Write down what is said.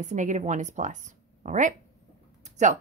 Negative 1 is plus. All right? So